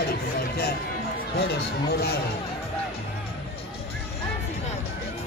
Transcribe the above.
From Marquette, Curtis from Rhode Island.